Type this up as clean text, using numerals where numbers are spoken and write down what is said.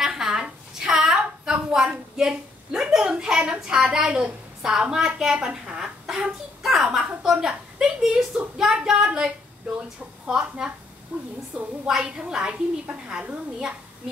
อาหารเช้ากลางวันเย็น หรือดื่มแทนน้ำชาได้เลย สามารถแก้ปัญหาตามที่กล่าวมาข้างต้นเนี่ยได้ดีสุดยอดเลย โดยเฉพาะนะผู้หญิงสูงวัยทั้งหลายที่มีปัญหาเรื่องนี้มี